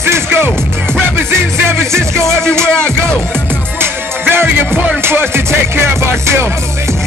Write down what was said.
Francisco, representing San Francisco everywhere I go. Very important for us to take care of ourselves.